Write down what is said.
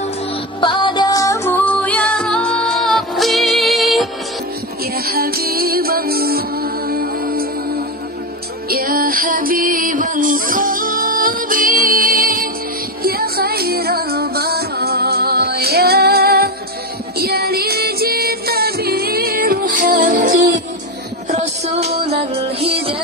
Padamu ya Rabbi, ya Habib Allah, ya Habib al-qalbi, ya khairal baraya, ya li jita bil haqqi Rasul al-hidayah.